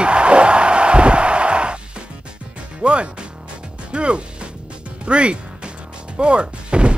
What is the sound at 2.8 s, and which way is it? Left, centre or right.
Speech, right.